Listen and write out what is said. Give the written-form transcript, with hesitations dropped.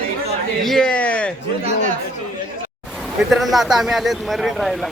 ये मित्रांनो, आता आम्ही आलेत मरीन ड्राईव्हला.